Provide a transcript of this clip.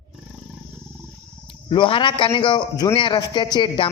लोहारा कानेगाव जुन्या रस्त्याचे.